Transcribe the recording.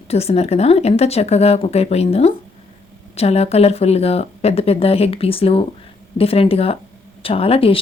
చూస్తున్నారు కదా ఎంత చక్కగా కుక్ అయిపోయిందో. చాలా కలర్ఫుల్గా పెద్ద పెద్ద ఎగ్ పీస్లు డిఫరెంట్గా చాలా టేస్ట్.